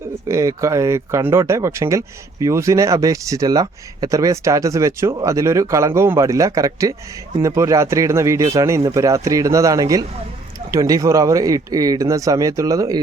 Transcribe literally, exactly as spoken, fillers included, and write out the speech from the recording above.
ഏ, ക- ഏ, കണ്ടോട്ടെ. പക്ഷെങ്കിൽ വ്യൂസിനെ അപേക്ഷിച്ചിട്ടല്ല, എത്ര പേർ സ്റ്റാറ്റസ് വെച്ചു, അതിലൊരു കളങ്കവും പാടില്ല. കറക്റ്റ് ഇന്നിപ്പോൾ രാത്രി ഇടുന്ന വീഡിയോസാണ്. ഇന്നിപ്പോൾ രാത്രി ഇടുന്നതാണെങ്കിൽ ട്വൻറ്റി ഫോർ അവർ ഇടുന്ന സമയത്തുള്ളത്.